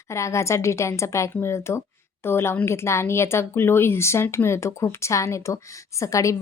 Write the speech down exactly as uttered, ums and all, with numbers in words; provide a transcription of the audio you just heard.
रागाचा डिटॅनचा पॅक मिळतो, तो लावून घेतला आणि याचा ग्लो इन्स्टंट मिळतो, खूप छान येतो सकाळी.